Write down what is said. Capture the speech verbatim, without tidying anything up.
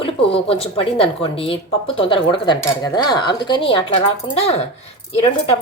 పులుపు కొంచెం పడింది అనుకోండి, పప్పు తొందరగా ఉడకదంటారు కదా, అందుకని అట్లా రాకుండా ఈ రెండు టమాటా.